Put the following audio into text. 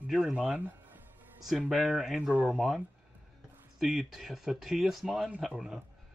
Jurimon, Simbear Andromon, Thetismon, I don't know.